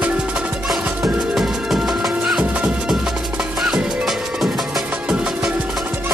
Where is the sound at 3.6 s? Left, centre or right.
Centre.